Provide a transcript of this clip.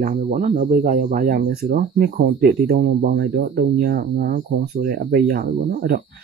လာမယ်ပေါ့နော်။နောက်ပိတ်ကရောဘာရမလဲဆိုတော့2ခွန်1ဒီသုံးလုံးပေါင်းလိုက်တော့3 5ခွန်ဆိုတဲ့အပိတ်ရမယ်ပေါ့နော်။အဲ့တော့